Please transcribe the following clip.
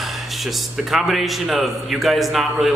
It's just the combination of you guys not really